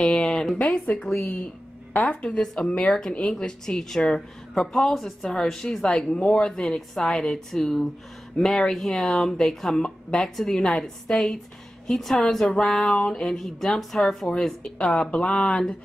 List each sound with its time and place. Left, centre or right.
0.0 s a sound: centre
0.6 s speech: left
2.2 s a woman's voice: centre